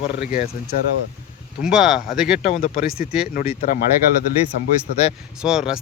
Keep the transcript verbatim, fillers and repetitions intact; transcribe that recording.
ಅವರಿಗೆ ಸಂಚಾರ ತುಂಬ ಹದಗೆಟ್ಟ ಒಂದು ಪರಿಸ್ಥಿತಿ ನೋಡಿ, ಈ ಥರ ಮಳೆಗಾಲದಲ್ಲಿ ಸಂಭವಿಸ್ತದೆ. ಸೊ ರಸ್ತೆ.